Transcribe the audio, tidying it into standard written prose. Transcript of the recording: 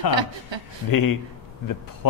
The